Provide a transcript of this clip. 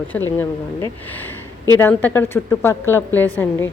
లింగం అండి. ఇదంతా కూడా చుట్టుపక్కల ప్లేస్ అండి.